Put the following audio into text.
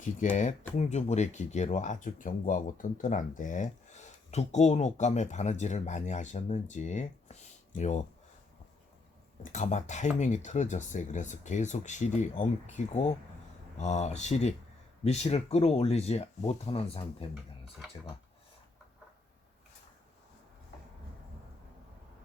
기계, 통주물의 기계로 아주 견고하고 튼튼한데 두꺼운 옷감에 바느질을 많이 하셨는지 요 가마 타이밍이 틀어졌어요. 그래서 계속 실이 엉키고 실이 미실을 끌어올리지 못하는 상태입니다. 그래서 제가